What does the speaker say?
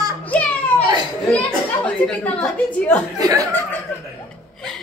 ଇଏ, ଇଏ ହେଲା ହଉଛି ପିତାମାତା ଝିଅ।